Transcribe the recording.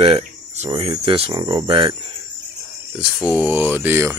That. So we hit this one, go back. This full deal.